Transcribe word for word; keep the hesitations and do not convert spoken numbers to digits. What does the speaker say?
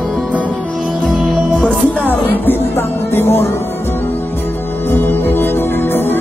Bersinar bintang timur.